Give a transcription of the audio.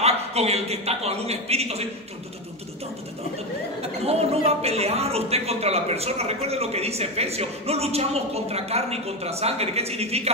Con el que está con algún espíritu así. No, no va a pelear usted contra la persona. Recuerde lo que dice Efesios. No luchamos contra carne y contra sangre. ¿Qué significa?